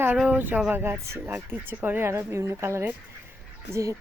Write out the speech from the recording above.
আরও জবা গাছ রাখতে ইচ্ছে করে, আরও বিভিন্ন কালারের, যেহেতু।